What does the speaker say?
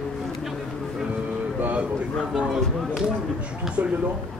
Bah, mon crew, je suis tout seul dedans.